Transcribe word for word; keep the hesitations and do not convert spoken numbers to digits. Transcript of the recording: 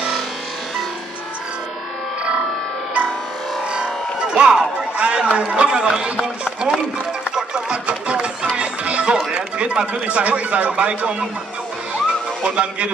Wow, ein lockerer Übungssprung. So, er dreht natürlich da hinten sein Bike um und dann geht